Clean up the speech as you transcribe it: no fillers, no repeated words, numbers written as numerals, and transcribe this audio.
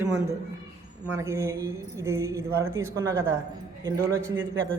మందు మనకి ఇది వరకు తీసుకున్నా కదా, ఎన్ని రోజులు వచ్చింది ఇది పెద్ద?